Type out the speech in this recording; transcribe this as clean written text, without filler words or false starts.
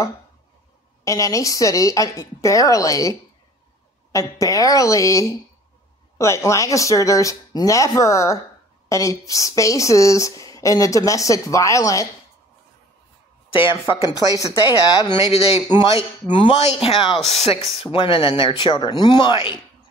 In any city. I barely. Like Lancaster, there's never any spaces in the domestic violent damn fucking place that they have. Maybe they might house 6 women and their children. Might.